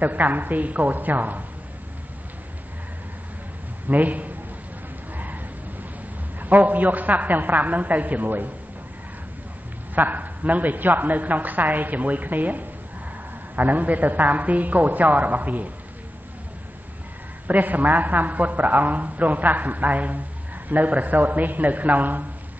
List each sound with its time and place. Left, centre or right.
0.0 s a man's voice: right
3.8 s a man's voice: right
5.1 s a sound: right
6.4 s a man's voice: right
9.9 s a man's voice: right
17.5 s a man's voice: right